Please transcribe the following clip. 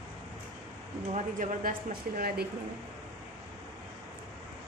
बहुत ही ज़बरदस्त मछली लग रहा है देखने में।